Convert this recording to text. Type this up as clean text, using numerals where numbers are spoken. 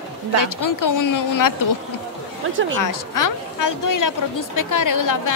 Da. Deci încă un atu. Mulțumim! Așa. Al doilea produs pe care îl aveam.